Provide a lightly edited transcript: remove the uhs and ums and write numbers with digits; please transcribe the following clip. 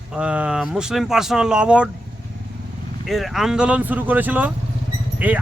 মুসলিম personal ল board এর আন্দোলন শুরু করেছিল। এই।